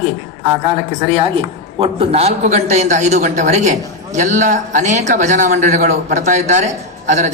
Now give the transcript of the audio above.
ಆ ಕಾಲಕ್ಕೆ ಸರಿಯಾಗಿ ಒಟ್ಟು 4 ಗಂಟೆಯಿಂದ 5 ಗಂಟೆವರೆಗೆ ಎಲ್ಲ ಅನೇಕ ಭಜನಾ ಮಂಡಳಿಗಳು ಬರ್ತಾ ಇದ್ದಾರೆ. ಅದರ.